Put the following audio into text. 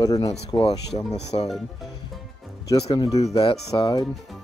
Butternut squash down this side. Just going to do that side.